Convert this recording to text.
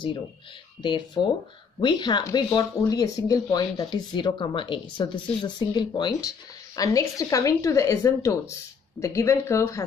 0. Therefore, we got only a single point, that is 0 comma a. So this is a single point. And next, coming to the asymptotes, the given curve has